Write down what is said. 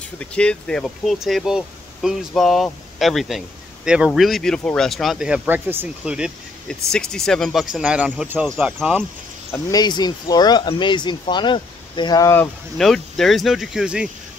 For the kids, they have a pool table, foosball, everything. They have a really beautiful restaurant. They have breakfast included. It's 67 bucks a night on hotels.com. Amazing flora, amazing fauna. They have there is no jacuzzi.